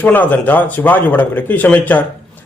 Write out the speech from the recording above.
விஸ்வநாதன் தான் சிவாஜி படங்களுக்கு இசையமைச்சார்.